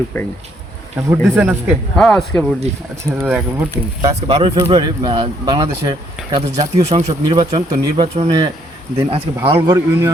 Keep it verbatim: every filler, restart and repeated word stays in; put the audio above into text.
Vote দিচ্ছেন আজকে? হ্যাঁ, আজকে ভোট দিচ্ছি। আচ্ছা, দেখ, ভোট দিন। আজকে বারোই ফেব্রুয়ারি আহ, বাংলাদেশের জাতীয় সংসদ নির্বাচন। তো নির্বাচনে দিন আজকে ভাওয়ালগড় ইউনিয়ন।